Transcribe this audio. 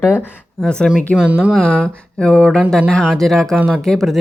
ശ്രമിക്കുമെന്നും ഉടൻ തന്നെ ഹാജരാക്കാമെന്നൊക്കെ.